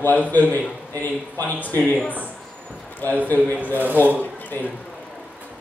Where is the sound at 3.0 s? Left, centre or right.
Left.